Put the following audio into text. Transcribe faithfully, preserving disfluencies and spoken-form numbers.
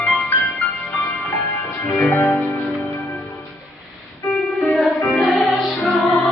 Стежка.